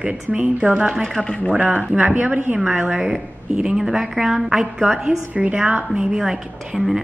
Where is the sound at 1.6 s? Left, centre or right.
Right.